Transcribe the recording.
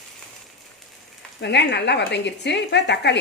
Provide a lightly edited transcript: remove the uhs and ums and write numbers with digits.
வெங்காயம் நல்லா வதங்கிருச்சு. இப்போ தக்காளி.